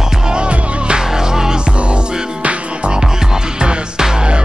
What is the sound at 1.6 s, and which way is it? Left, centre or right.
Music, right.